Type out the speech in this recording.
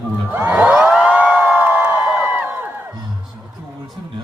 곡을 할 텐데. 아, 진짜 히트곡을 새로 내야.